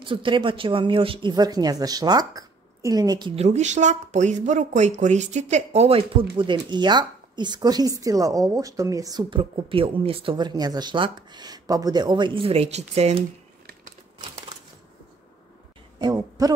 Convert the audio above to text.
Trebat će vam još i vrhnja za šlak ili neki drugi šlak po izboru koji koristite. Ovaj put budem i ja iskoristila ovo što mi je suprug kupio umjesto vrhnja za šlak, pa bude ovaj iz vrećice. Evo, prvo.